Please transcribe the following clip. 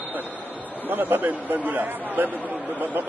Ma ban dola.